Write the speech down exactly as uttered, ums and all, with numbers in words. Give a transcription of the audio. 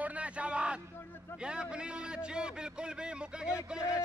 शाबाश, गैप नहीं होना चाहिए बिल्कुल भी। मुक्का गैप।